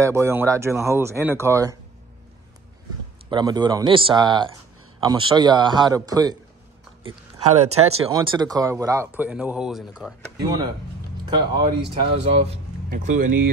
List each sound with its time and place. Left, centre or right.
0.0 s speech: centre
3.3 s speech: centre
7.0 s biting: right
7.5 s speech: right; by 10.1 s centre
11.2 s speech: centre